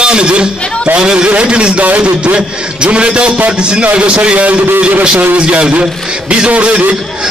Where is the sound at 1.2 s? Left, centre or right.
Right.